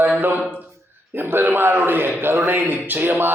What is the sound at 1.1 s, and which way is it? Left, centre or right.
A man's voice, right.